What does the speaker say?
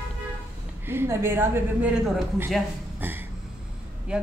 इनने बेरा बेबे मेरे धोरे खूजा। या।